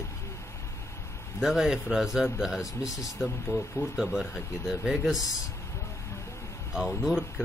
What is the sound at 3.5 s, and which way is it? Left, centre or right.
Speech, centre.